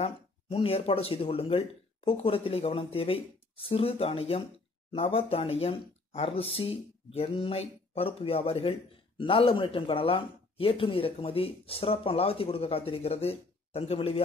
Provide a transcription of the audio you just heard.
முன் ஏற்பாடு செய்து கொள்ளுங்கள். போக்குவரத்திலே கவனம் தேவை. சிறு தானியம், நவ தானியம், அரிசி, எண்ணெய், பருப்பு வியாபாரிகள் நல்ல முன்னேற்றம் காணலாம். ஏற்றுமதி இறக்குமதி சிறப்பான லாபத்தை கொடுக்க காத்திருக்கிறது. தங்கம் விலை.